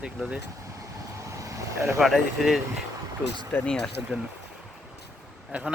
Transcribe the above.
দেখলো যে আরে পাঠাই দিয়েছে টুলসটা নিয়ে আসার জন্য। এখন।